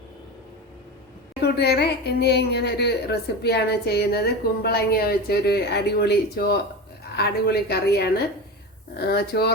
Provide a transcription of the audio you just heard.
കൂട്ടുകാരെ, ഇനി ഇങ്ങനെ ഒരു റെസിപ്പിയാണ് ചെയ്യുന്നത്. കുമ്പളങ്ങ വെച്ചൊരു അടിപൊളി കറിയാണ്. ചോറ്.